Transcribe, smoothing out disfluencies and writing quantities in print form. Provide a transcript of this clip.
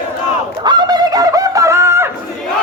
আওয়ামী লীগের গুন্ডারা।